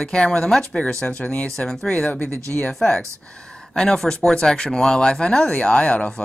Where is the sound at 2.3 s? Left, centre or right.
Right.